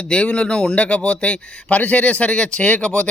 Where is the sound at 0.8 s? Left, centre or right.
Left.